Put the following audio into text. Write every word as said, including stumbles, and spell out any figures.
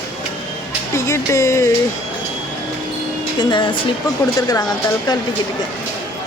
Ticket இந்த slip கொடுத்துருக்குறாங்க தல்கால் டிக்கெட்டுக்கு.